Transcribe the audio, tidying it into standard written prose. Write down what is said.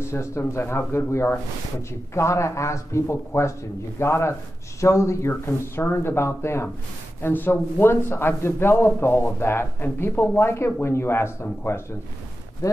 Systems and how good we are, but you've got to ask people questions. You've got to show that you're concerned about them. And so once I've developed all of that, and people like it when you ask them questions, then